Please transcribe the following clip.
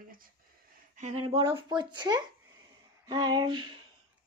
এখানে বরফ পড়ছে। আর।